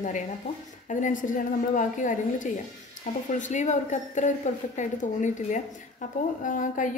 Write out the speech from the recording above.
അറിയണം. അപ്പോൾ അതിനനുസരിച്ചാണ് നമ്മൾ ബാക്കി കാര്യങ്ങൾ ചെയ്യുക. അപ്പോൾ ഫുൾ സ്ലീവ് അവർക്ക് അത്ര ഒരു പെർഫെക്റ്റ് ആയിട്ട് തോന്നിയിട്ടില്ല. അപ്പോൾ കൈ